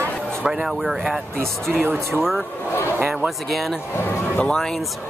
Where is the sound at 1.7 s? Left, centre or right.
Right.